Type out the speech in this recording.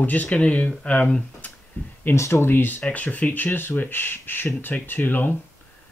We're just going to install these extra features, which shouldn't take too long.